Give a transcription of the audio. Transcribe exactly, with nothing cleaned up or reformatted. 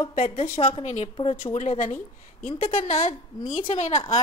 పెద్ద షాక్ నేను ఎప్పుడూ చూడలేదని, ఇంతకన్నా నీచమైన.